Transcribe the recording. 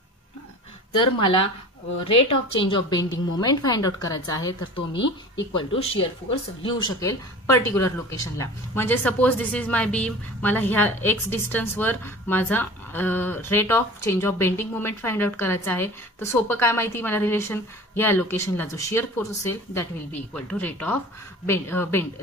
जर मला rate of change of bending moment find out करायचा आहे, तर तो मी equal to shear force लिहू शकेल पर्टिक्युलर लोकेशनला. म्हणजे suppose this is my beam. मला ह्या एक्स डिस्टन्सवर माझा rate of change of bending moment find out करायचा आहे, तर सोपं काय माहिती मला रिलेशन? या लोकेशनला जो शिअर फोर्स असेल, that will be equal to rate of bend.